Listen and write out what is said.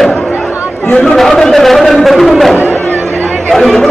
ఈ ఇల్లు రాదంటే రాదని పట్టుకుంటాం. కానీ.